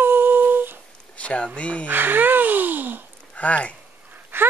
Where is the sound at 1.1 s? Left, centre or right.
Left.